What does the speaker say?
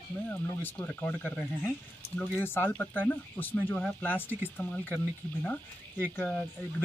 में हम लोग इसको रिकॉर्ड कर रहे हैं। हम लोग ये साल पत्ता है ना, उसमें जो है प्लास्टिक इस्तेमाल करने के बिना एक।